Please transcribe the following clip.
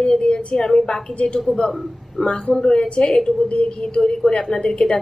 দিয়ে দিয়েছি আমি বাকি যেটুকু মাখন রয়েছে এটুকু দিয়ে ঘি তৈরি করে আপনাদেরকে।